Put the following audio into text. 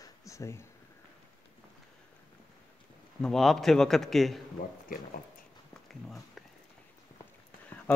सही। नवाब थे वक्त के? वक्त के नवाब थे। के नवाब थे।